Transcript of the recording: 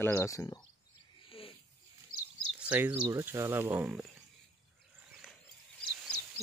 ఎలా కాసిందో. సైజు కూడా చాలా బాగుంది.